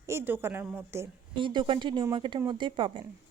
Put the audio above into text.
এই দোকানের মধ্যে। এই দোকানটি নিউ মার্কেটের মধ্যেই পাবেন।